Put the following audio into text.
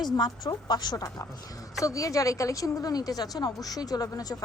মাত্র 500 টাকা। So viewer, যারা এই কালেকশনগুলো নিতে চাচ্ছেন অবশ্যই চলে হচ্ছে।